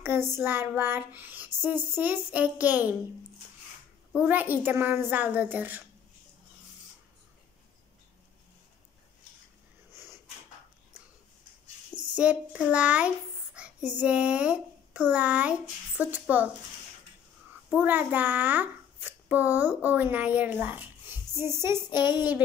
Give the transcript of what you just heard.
Qızlar var. This is a game. Bura idman zalıdır. They play football. Burada futbol oynayırlar. This is a library.